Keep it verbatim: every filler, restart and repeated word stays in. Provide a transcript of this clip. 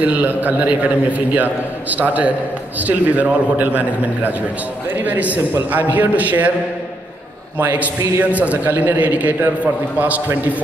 Till Culinary Academy of India started, still we were all hotel management graduates. Very, very simple. I'm here to share my experience as a culinary educator for the past twenty-four.